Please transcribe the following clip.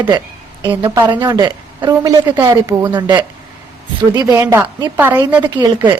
എന്ന് പറഞ്ഞോണ്ട് റൂമിലേക്ക് കയറി പോകുന്നുണ്ട്. ശ്രുതി വേണ്ട, നീ പറയുന്നത് കേൾക്ക്.